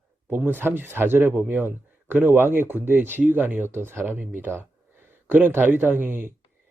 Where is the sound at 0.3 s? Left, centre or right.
Right.